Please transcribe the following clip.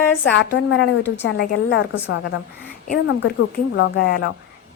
Art and Malayalam YouTube ചാനലിലേക്ക് എല്ലാവർക്കും സ്വാഗതം. ഇന്ന് നമുക്കൊരു കുക്കിംഗ് വ്ളോഗായാലോ.